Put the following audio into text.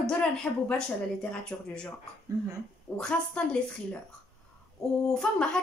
درة نحبوا برشا la littérature du genre وخاصة les thrillers، وفما.